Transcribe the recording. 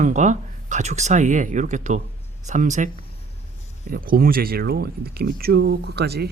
과 가죽 사이에 이렇게 또 삼색 고무 재질로 느낌이 쭉 끝까지.